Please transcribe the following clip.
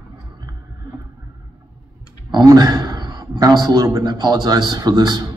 I'm going to bounce a little bit, and I apologize for this.